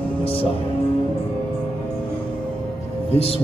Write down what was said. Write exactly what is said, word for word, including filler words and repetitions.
The Messiah. This